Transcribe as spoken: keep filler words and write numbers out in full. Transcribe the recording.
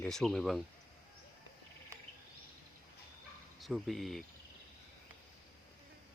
เดี๋ยวซูมให้เบิ่ง ซูมไปอีก